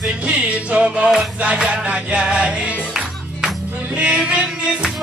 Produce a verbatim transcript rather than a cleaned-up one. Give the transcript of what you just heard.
The key to Mount Zion again. We live in this.